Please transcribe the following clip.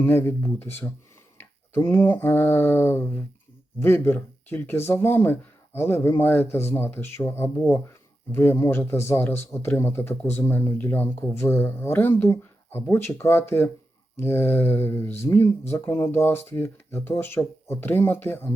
Не відбутися. Тому вибір тільки за вами, але ви маєте знати, що або ви можете зараз отримати таку земельну ділянку в оренду, або чекати змін в законодавстві для того, щоб отримати.